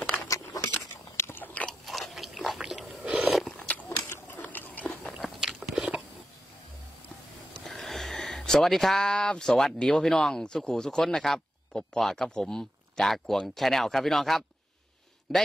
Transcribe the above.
สวัสดีครับ สวัสดีพ่อพี่น้องสุผู้สุคนนะครับ พบพ้อกับผมจากกวางแชนแนลครับพี่น้องครับ ได้